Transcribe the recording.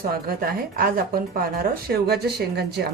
स्वागत आहे. आज आपण पाहणार आहोत शेवगाच्या शेंगांची.